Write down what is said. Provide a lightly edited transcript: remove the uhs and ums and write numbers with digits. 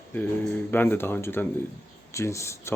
Ben de daha önceden cins.